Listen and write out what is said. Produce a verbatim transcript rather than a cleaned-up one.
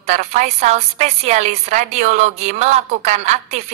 Faisal spesialis radiologi melakukan aktivitas.